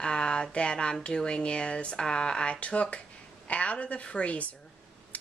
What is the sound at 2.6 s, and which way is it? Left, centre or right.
A woman's voice, left.